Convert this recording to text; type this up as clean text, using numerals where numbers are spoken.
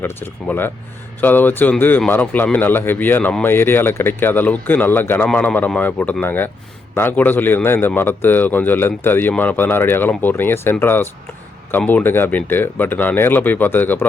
கிடச்சிருக்கும் போல். ஸோ அதை வச்சு வந்து மரம் ஃபுல்லாமே நல்லா ஹெவியாக நம்ம ஏரியாவில் கிடைக்காத அளவுக்கு நல்லா கனமான மரமாகவே போட்டிருந்தாங்க. நான் கூட சொல்லியிருந்தேன், இந்த மரத்து கொஞ்சம் லென்த் அதிகமான 16 அடி அகலம் போடுறீங்க, சென்ட்ரா கம்பவுண்டுங்க அப்படின்ட்டு. பட் நான் நேரில் போய் பார்த்ததுக்கப்புறம்.